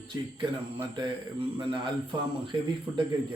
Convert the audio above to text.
ചിക്കനും മറ്റേ പിന്നെ അൽഫാമും ഹെവി ഫുഡൊക്കെ കഴിക്കുക.